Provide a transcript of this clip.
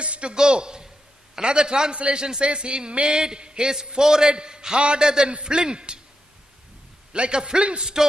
To go. Another translation says he made his forehead harder than flint. Like a flintstone.